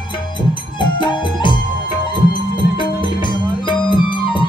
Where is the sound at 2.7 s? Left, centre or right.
Left.